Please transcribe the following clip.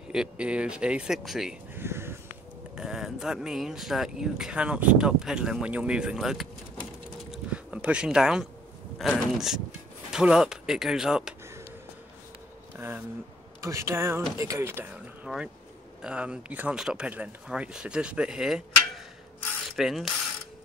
It is a fixie. And that means that you cannot stop pedaling when you're moving. Look, I'm pushing down and pull up, it goes up. Push down, it goes down, alright? You can't stop pedaling, alright? So this bit here spins.